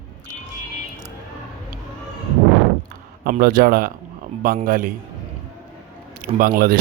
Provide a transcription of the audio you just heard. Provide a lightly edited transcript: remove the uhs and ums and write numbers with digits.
আমরা যারা বাঙালি, বাংলাদেশ।